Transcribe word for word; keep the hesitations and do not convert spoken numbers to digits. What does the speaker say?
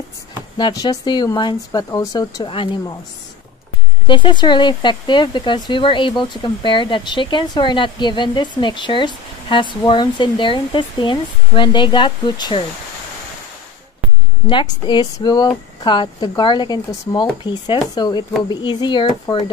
Not just to humans but also to animals. This is really effective because we were able to compare that chickens who are not given these mixtures has worms in their intestines when they got butchered. Next is we will cut the garlic into small pieces so it will be easier for the